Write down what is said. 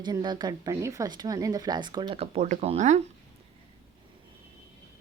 சின்னதாக கட் பண்ணி ஃபஸ்ட்டு வந்து இந்த ஃப்ளாஸ்க் உள்ள போட்டுக்கோங்க.